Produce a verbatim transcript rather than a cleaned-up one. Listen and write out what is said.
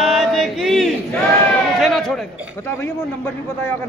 की मुझे ना छोड़ेगा। बता भैया वो नंबर भी बता।